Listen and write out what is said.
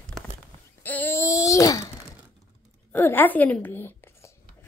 Yeah. Oh, that's gonna be.